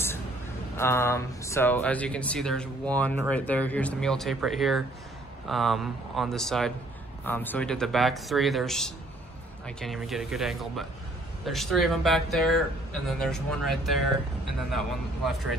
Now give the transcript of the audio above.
So as you can see, there's one right there. Here's the muley tape right here on this side. So we did the back three. There's, I can't even get a good angle, but there's three of them back there, and then there's one right there, and then that one left right